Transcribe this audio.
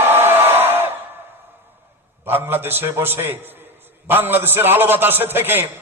বাংলাদেশে বসে, বাংলাদেশের আলো বাতাসে থেকে।